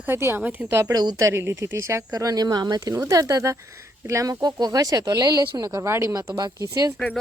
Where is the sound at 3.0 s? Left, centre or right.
Right.